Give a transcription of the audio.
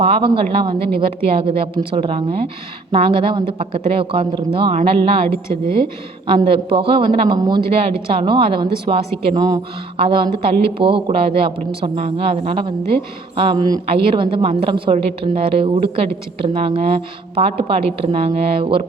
பாவங்கள்லாம் வந்து நிவர்த்தி ஆகுது அப்படின்னு சொல்கிறாங்க. நாங்கள் தான் வந்து பக்கத்துலேயே உட்காந்துருந்தோம். அனல்லாம் அடித்தது. அந்த புகை வந்து நம்ம மூஞ்சிலே அடித்தாலும் அதை வந்து சுவாசிக்கணும், அதை வந்து தள்ளி போகக்கூடாது அப்படின்னு சொன்னாங்க. அதனால் வந்து ஐயர் வந்து மந்திரம் சொல்லிகிட்ருந்தாரு, உடுக்கை அடிச்சிகிட்ருந்தாங்க, பாட்டு பாடிகிட்ருந்தாங்க. ஒரு.